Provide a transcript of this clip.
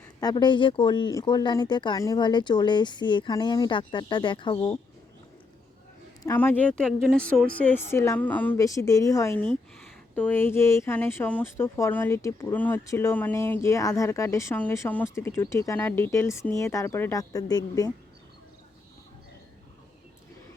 তারপরে এই যে কল্যাণীতে কার্নিভালে চলে এসেছি, এখানেই আমি ডাক্তারটা দেখাবো। আমার যেহেতু একজনের সোর্সে এসেছিলাম, আমার বেশি দেরি হয়নি। তো এই যে এখানে সমস্ত ফর্মালিটি পূরণ হচ্ছিলো, মানে যে আধার কার্ডের সঙ্গে সমস্ত কিছু ঠিকানা ডিটেলস নিয়ে তারপরে ডাক্তার দেখবে।